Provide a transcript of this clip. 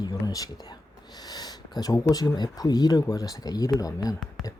이런 식이 돼요. 그러니까 저거 지금 F2를 구하자 했으니까 2를 넣으면.